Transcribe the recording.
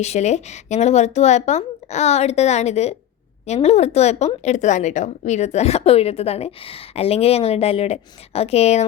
Visual ഞങ്ങൾ പുറത്ത് പോയപ്പം എടുത്തതാണിത്. ഞങ്ങൾ പുറത്ത് പോയപ്പം എടുത്തതാണ് കേട്ടോ, വീഡിയോ എടുത്തതാണ്. അപ്പോൾ വീഡിയോ എടുത്തതാണ്, അല്ലെങ്കിൽ ഞങ്ങൾ ഉണ്ടായാലും ഇവിടെ. ഓക്കെ.